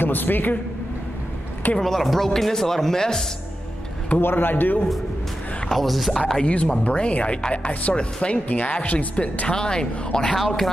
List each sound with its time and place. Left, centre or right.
0.0 s a man's voice: left
1.8 s speech: centre
4.2 s a man's voice: left
5.7 s speech: centre
6.4 s speech: left
9.6 s speech: centre
10.4 s speech: centre